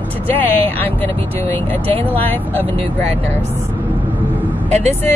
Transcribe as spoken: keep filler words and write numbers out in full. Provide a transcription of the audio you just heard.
Today, I'm gonna be doing a day in the life of a new grad nurse. And this is